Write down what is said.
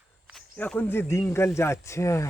এখন যে দিনকাল যাচ্ছে।